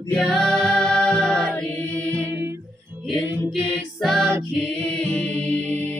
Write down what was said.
Pia in hin kik sak hi.